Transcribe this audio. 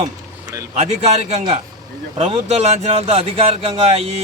అధికారికంగా ప్రభుత్వ లాంఛనాలతో అధికారికంగా ఈ